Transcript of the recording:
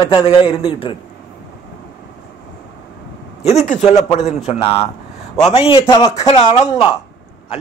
அதுக இருந்துகிட்டு இருக்கு. எதுக்கு சொல்லப்படுதுன்னு சொன்னா, வமைய தவக்கல் அலல்லாஹ்.